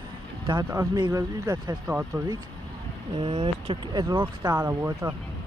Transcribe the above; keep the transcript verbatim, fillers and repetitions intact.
Tehát az még az üzlethez tartozik, csak ez a raktára volt a.